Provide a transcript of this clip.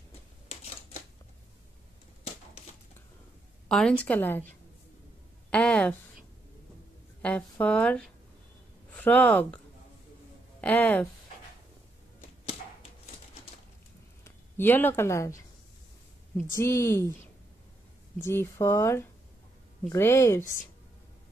Orange color. F. F for frog. F. Yellow color. G. G for grapes.